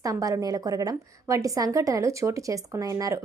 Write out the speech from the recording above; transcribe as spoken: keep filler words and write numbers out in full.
స్తంభాలు నేలకొరగడం వంటి సంఘటనలు చోటు చేసుకున్నాయన్నారు.